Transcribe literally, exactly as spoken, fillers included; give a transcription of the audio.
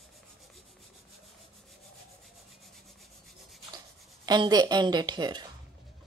And they end it here.